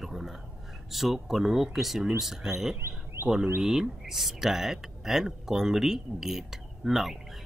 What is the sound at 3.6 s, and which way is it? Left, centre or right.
Speech, centre.